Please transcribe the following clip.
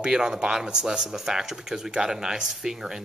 Albeit on the bottom it's less of a factor because we got a nice finger.